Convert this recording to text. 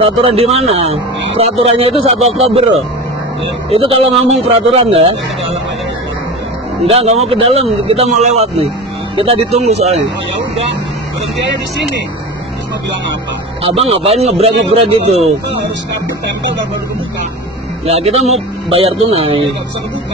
Peraturan di mana? Peraturannya itu 1 Oktober loh. Itu kalau ngomong peraturan ya. Enggak mau ke dalam, kita mau lewat nih. Kita ditunggu soalnya. Oh, ya udah, berhenti aja di sini. Terus mau bilang apa? Abang ngapain ngebrak-ngebrak gitu? Harus kartu tempel dan baru kebuka. Ya kita mau bayar tunai. Nggak bisa kebuka.